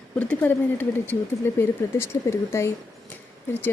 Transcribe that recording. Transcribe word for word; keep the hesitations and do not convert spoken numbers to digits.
వృత్తిపరమైనటువంటి జీవితంలో పేరు ప్రతిష్టలు పెరుగుతాయి. మీరు.